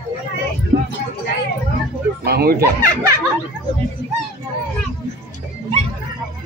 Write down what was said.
Mahuite.